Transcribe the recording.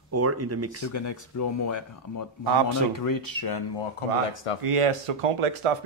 Or in the mix. So you can explore more harmonic rich and more complex stuff. Yes, so complex stuff.